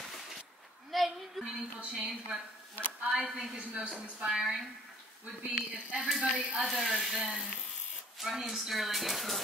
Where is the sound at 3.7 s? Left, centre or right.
Right.